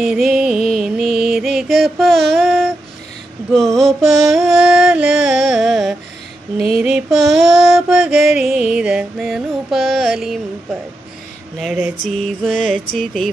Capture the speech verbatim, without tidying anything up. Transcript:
రే నీరిగప గోపాల నిరిపాపగరీద నను పాలింప నడచి వచ్చితి.